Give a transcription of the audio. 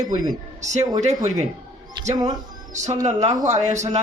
পড়বেন, সে ওইটাই পড়বেন। যেমন সাল্লাল্লাহু আলাইহি।